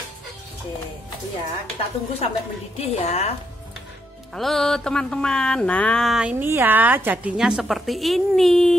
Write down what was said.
Oke, itu ya, kita tunggu sampai mendidih ya. Halo teman-teman, nah ini ya jadinya seperti ini.